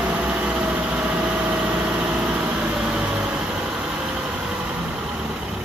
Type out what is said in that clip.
(no speech)